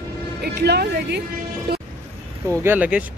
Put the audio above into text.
इटलो तो हो गया लगेज।